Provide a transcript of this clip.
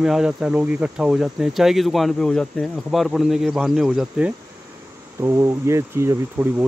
में आ जाता है, लोग इकट्ठा हो जाते हैं, चाय की दुकान पे हो जाते हैं, अखबार पढ़ने के बहाने हो जाते हैं। तो ये चीज़ अभी थोड़ी बहुत।